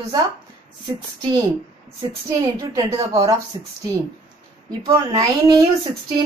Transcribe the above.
16, 16 into 10 to the power of 16. இப்போ 9ஐயும் 16.